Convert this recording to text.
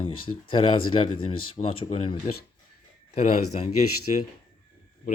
Geçti. Teraziler dediğimiz bunlar çok önemlidir. Teraziden geçti.